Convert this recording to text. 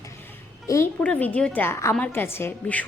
এই পুরো ভিডিওটা আমার কাছে ভীষণ।